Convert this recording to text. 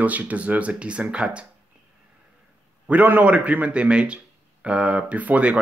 She deserves a decent cut. We don't know what agreement they made before they got.